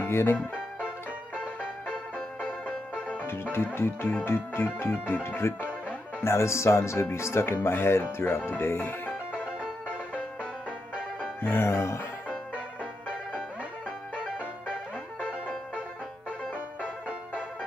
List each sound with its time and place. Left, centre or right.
0.0 s speech: left
3.5 s music: left
6.2 s speech: left
6.7 s music: left
7.1 s speech: left
8.5 s music: left
11.4 s music: left
14.1 s music: right
16.3 s music: right